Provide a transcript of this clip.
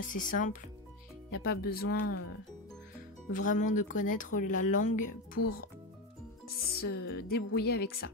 C'est simple, il n'y a pas besoin vraiment de connaître la langue pour se débrouiller avec ça.